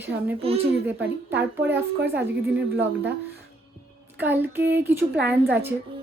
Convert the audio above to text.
সামনে পৌঁছে দিতে পারি। তারপরে অফকোর্স আজকের দিনের ব্লগটা। কালকে কিছু প্ল্যানস আছে।